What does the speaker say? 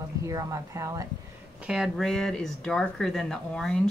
Here on my palette. Cad Red is darker than the orange.